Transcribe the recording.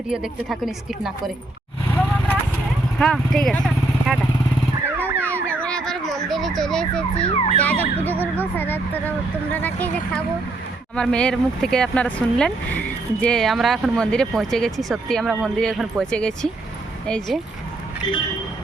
Video দেখতে থাকুন skip না করে। হ্যাঁ ঠিক আছে, tata. Hello guys, আমরা আবার মন্দিরে চলে এসেছি। যা যা পুজো করবো সারা তোমরা রাখে দেখাবো। আমার মেয়ের মুখ থেকে আপনারা শুনলেন যে আমরা এখন মন্দিরে পৌঁছে গেছি। সত্যি আমরা মন্দিরে এখন পৌঁছে গেছি। এই যে।